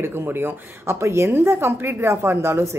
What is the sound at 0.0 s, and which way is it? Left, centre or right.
A woman's voice, right.